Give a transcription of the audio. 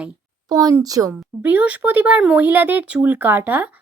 পঞ্চম, বৃহস্পতিবার মহিলাদের চুল কাটা।